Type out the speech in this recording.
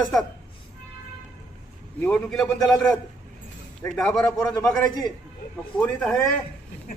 असतात. निवडणुकीला पण दलाल राहत. एक 10-12 पोरं जमा करायची, मग कोण येत आहे?